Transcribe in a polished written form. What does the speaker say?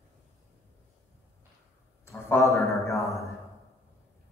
Our Father and our God,